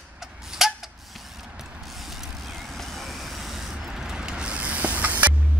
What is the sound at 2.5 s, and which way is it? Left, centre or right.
Vehicle, centre.